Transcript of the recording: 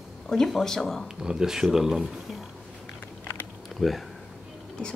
Only for a short while. I'll just show the lump. Yeah. Where? This.